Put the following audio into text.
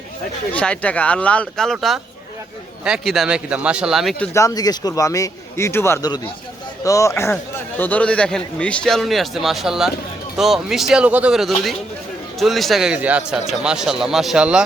60 টাকা। আর লাল কালোটা একই দাম, একই দাম। মাশাল্লাহ। আমি একটু দাম জিজ্ঞেস করবো, আমি ইউটিউবার দরদি। তো তো দরদি দেখেন মিষ্টি আলু নিয়ে আসছে মাশাল্লাহ। তো মিষ্টি আলু কত করে দরদি? 40 টাকা কেজি। আচ্ছা আচ্ছা, মাশাল্লাহ মাশাল্লাহ।